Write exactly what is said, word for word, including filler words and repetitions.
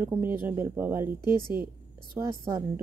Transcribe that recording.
Konbinezon, bèl pwobabilite, se soixante-douze.